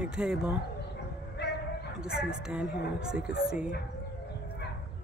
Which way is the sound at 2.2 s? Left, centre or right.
Centre.